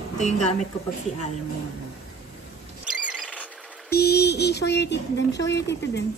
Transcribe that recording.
Ito yung gamit ko pag si Almond. Show your teeth to them. Show your teeth to them.